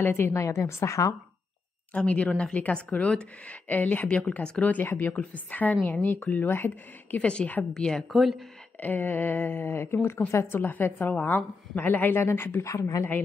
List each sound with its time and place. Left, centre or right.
0.0 s speech: left
0.4 s a woman's voice: left
2.0 s speech: left
4.8 s speech: left
5.1 s speech: left
7.2 s speech: left
7.7 s a woman's voice: centre
8.1 s speech: centre
8.7 s speech: left
12.6 s a woman's voice: left